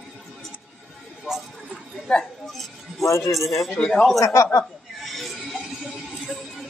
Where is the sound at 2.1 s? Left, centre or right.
Centre.